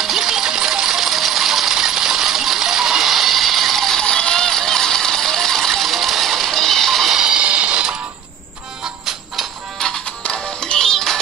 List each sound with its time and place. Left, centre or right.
0.0 s coin: centre
4.0 s coin: left; by 7.2 s centre
7.3 s music: right
9.8 s music: centre
10.8 s music: centre